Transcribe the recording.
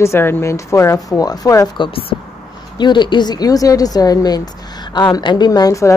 Discernment, Four of Cups. Use your discernment and be mindful.